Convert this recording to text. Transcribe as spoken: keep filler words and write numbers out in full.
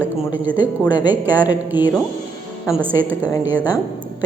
முடிஞ்சது. கூடவே கேரட் கீரும் நம்ம சேர்த்துக்க வேண்டியதுதான். இப்போ.